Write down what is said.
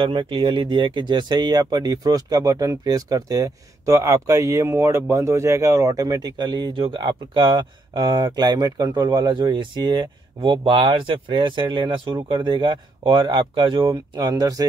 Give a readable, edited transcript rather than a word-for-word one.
में क्लियरली दिया है कि जैसे ही आप डिफ्रोस्ट का बटन प्रेस करते हैं तो आपका ये मोड बंद हो जाएगा और ऑटोमेटिकली जो आपका क्लाइमेट कंट्रोल वाला जो एसी है वो बाहर से फ्रेश एयर लेना शुरू कर देगा और आपका जो अंदर से